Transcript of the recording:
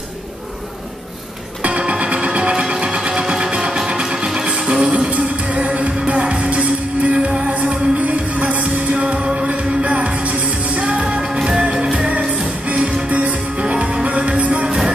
Don't you dare look back, just keep your eyes on me. I said you're holding back. She said, shut up and dance with me. This woman is my.